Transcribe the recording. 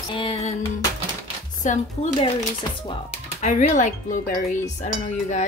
And some blueberries as well. I really like blueberries. I don't know you guys.